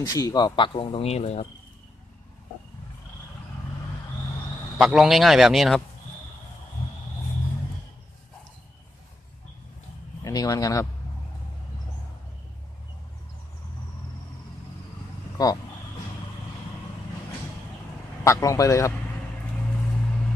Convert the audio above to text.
ที่ก็ปักลงตรงนี้เลยครับ ปักลงง่ายๆแบบนี้นะครับ อันนี้ก็เหมือนกันครับ ก็ ปักลงไปเลยครับ